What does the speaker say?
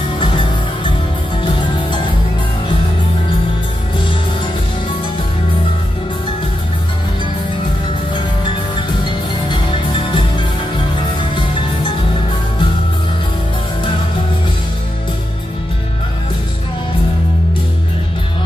(no speech)